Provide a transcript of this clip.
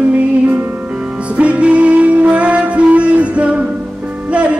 Me, speaking words of wisdom, let it.